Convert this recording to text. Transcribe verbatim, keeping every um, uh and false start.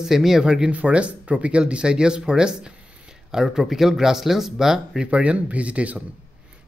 Semi evergreen forest, tropical deciduous forest আৰু tropical গ্ৰাছলেণ্ডছ বা ৰিপাৰিয়ান ভেজিটেশ্যন।